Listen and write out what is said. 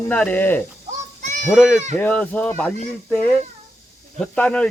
옛날에 벼를 베어서 말릴 때 볏단을.